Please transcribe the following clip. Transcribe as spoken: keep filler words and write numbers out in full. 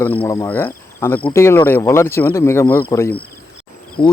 மூலமாக அந்த குட்டிகளுடைய வளர்ச்சி வந்து மிக மிக குறையும்.